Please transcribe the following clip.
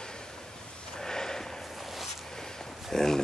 And